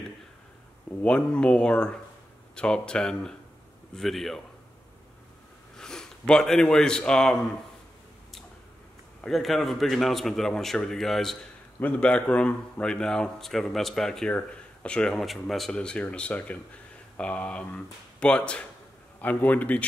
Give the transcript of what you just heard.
One more top 10 video. But anyways, I got kind of a big announcement that I want to share with you guys. I'm in the back room right now. It's kind of a mess back here. I'll show you how much of a mess it is here in a second. But I'm going to be